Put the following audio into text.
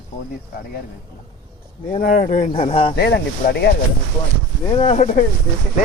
Phone తీసుకు అడిగారు మీరు ఇప్పుడు. నేను అడగడం ఏంటన్నా? లేదండి, ఇప్పుడు అడిగారు కదా మీ ఫోన్. నేను అడగడం ఏంటి?